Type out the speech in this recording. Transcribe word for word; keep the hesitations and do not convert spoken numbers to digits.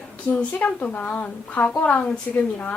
긴 시간 동안 과거랑 지금이랑.